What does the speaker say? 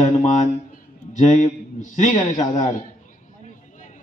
Hanuman, Jai Shri Ganesh Adhad.